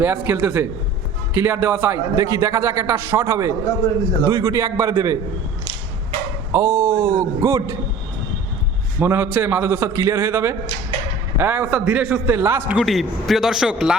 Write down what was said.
ব্যাস খেলতেছে, ক্লিয়ার দেওয়া চাই, দেখি দেখা যাক একটা শট হবে, দুই গুটি একবারে দেবে। ও গুড, মনে হচ্ছে মাঝে ওস্তাদ ক্লিয়ার হয়ে যাবে। হ্যাঁ ওস্তাদ ধীরে সুস্থে লাস্ট গুটি। প্রিয় দর্শক।